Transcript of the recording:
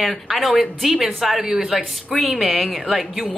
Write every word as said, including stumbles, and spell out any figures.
And I know it deep inside of you is like screaming, like you.